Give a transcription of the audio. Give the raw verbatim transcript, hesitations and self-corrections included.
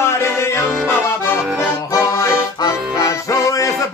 Парень я молодой, а хожу из.